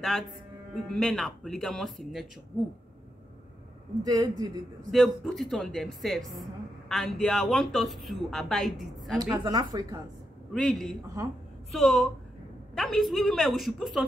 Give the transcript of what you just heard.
That men are polygamous in nature. Who? They did it themselves. They put it on themselves, and they want us to abide it. Abi? As an Africans. Really? Uh-huh. So that means we women, we should put something.